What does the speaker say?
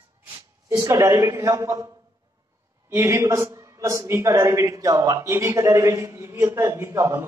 इसका डेरिवेटिव है ऊपर EV plus plus we का डेरिवेटिव क्या होगा, EV का डेरिवेटिव EV होता है, वी का 1।